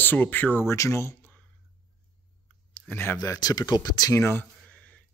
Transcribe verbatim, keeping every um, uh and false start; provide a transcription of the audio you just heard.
Also a pure original and have that typical patina.